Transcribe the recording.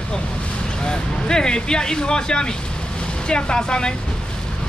这下边樱花虾米，正大送的。